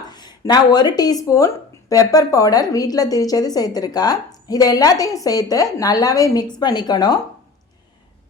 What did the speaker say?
நான் 1 teaspoon pepper powder வீட்டில் திரிச்சது சேர்த்துருக்கா. இது எல்லாத்தையும் சேர்த்து நல்லாவே மிக்ஸ் பண்ணிக்கணும்.